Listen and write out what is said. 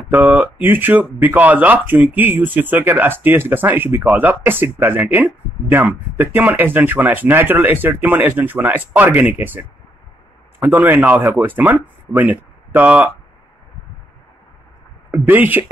तो यह because of चूंकि युस यह ژۄکیر اَسہِ टेस्ट गसान, यह because of acid present in them. तो तिमन एसिडन वनान अस नेचुरल एसिड, तिमन एसिडन वनान अस ऑर्गेनिक एसिड। दोनवे नाव हेको अस तिमन ؤنِتھ। तो بیٚیہِ چھِ।